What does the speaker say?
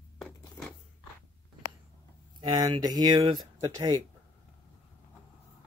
And here's the tape.